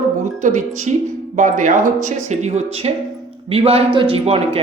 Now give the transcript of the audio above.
গুরুত্ব দিচ্ছি বা দেওয়া হচ্ছে, সেটি হচ্ছে বিবাহিত জীবন।